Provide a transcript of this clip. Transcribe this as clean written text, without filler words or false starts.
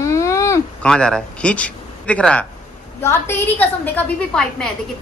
कहाँ जा रहा है? खींच दिख रहा है यार, तेरी कसम देख अभी भी पाइप में है, देख।